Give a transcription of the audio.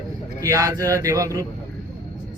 की आज देवा ग्रुप.